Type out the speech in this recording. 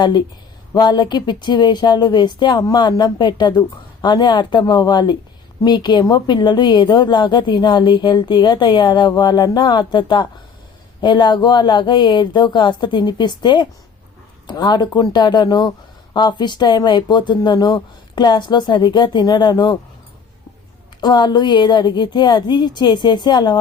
వాళ్ళకి పిచ్చి వేషాలు వేస్తే అమ్మ అన్నం పెట్టదు అని అర్థం అవ్వాలి. మీకేమో పిల్లలు ఏదోలాగా తినాలి, హెల్తీగా తయారవ్వాలన్న ఆత్రత. ఎలాగో అలాగా ఏదో కాస్త తినిపిస్తే ఆడుకుంటాడనో, ఆఫీస్ టైం అయిపోతుందనో, క్లాస్లో సరిగా తినడనో వాళ్ళు ఏది అడిగితే అది చేసేసి అలవాటు.